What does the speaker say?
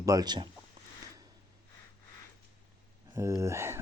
Далі.